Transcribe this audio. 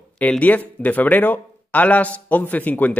El 10 de febrero a las 11:50.